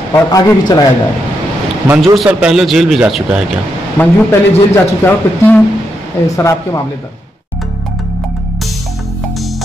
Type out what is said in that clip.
और आगे भी चलाया जाएगा। मंजूर सर पहले जेल भी जा चुका है क्या? मंजूर पहले जेल जा चुका है और फिर 3 शराब के मामले दर्ज।